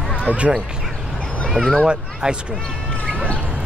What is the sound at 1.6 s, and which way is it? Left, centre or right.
Speech, right.